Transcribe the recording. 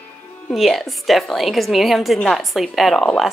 Yes, definitely, because me and him did not sleep at all last